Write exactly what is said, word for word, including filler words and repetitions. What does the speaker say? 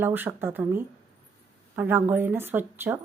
लावू शकता तुम्ही, पण रांगोळीनं स्वच्छ.